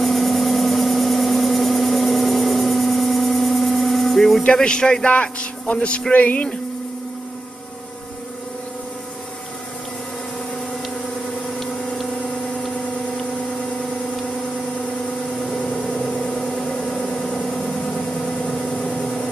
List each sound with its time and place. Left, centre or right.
0.0 s vehicle: centre
4.6 s a man's voice: centre
16.3 s vehicle: left
18.7 s vehicle: centre